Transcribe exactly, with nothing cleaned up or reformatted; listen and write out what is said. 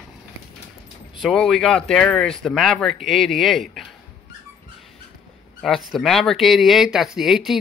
So what we got there is the Maverick eighty-eight. That's the Maverick eighty-eight. That's the eighteen.